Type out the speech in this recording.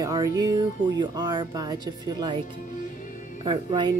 Are you, who you are, but I just feel like right.